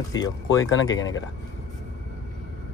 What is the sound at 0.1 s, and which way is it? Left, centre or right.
Speech, centre.